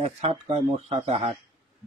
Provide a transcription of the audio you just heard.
ছাট কয় মোর সাথে হাট।